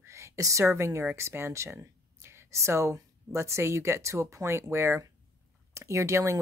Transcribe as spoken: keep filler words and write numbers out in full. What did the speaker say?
is serving your expansion. So let's say you get to a point where you're dealing